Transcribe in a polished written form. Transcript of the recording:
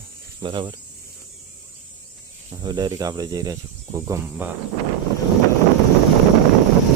બરાબર. હવે ડાયરેક્ટ આપણે જઈ રહ્યા છીએ ઘોઘંબા.